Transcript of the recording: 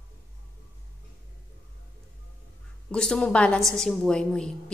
Gusto mo balance kasi yung buhay mo eh.